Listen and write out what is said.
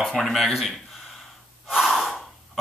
California Magazine.